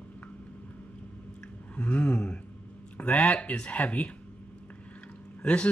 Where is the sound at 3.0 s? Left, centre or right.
Left.